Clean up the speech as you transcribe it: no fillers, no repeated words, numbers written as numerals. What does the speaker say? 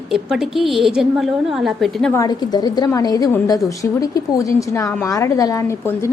ఎప్పటికీ ఏ జన్మలోనూ అలా పెట్టిన వాడికి దరిద్రం అనేది ఉండదు. శివుడికి పూజించిన ఆ మారేడు దళాన్ని పొందిన.